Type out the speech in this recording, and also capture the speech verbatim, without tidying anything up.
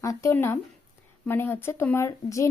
আত্মীয়র নাম মানে হচ্ছে তোমার যে।